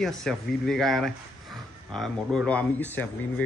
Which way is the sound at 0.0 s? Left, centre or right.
Centre.